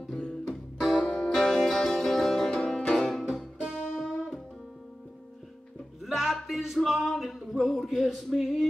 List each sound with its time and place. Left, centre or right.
0.0 s music: centre
1.0 s music: centre
3.7 s music: centre
6.0 s music: centre
7.1 s a sound: centre